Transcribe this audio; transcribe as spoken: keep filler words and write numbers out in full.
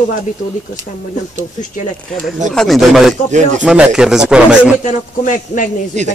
Továbbítódik, aztán majd nem tudom, füstjelekkel, vagy Hát mindegy, majd, majd megkérdezzük valamelyik. Héten akkor meg, megnézzük.